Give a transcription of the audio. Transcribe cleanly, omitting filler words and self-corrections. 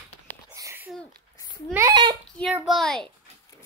Smack your butt.